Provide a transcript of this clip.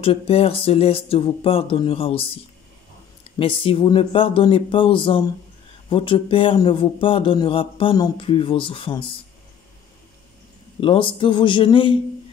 Votre Père céleste vous pardonnera aussi. Mais si vous ne pardonnez pas aux hommes, votre Père ne vous pardonnera pas non plus vos offenses. Lorsque vous jeûnez,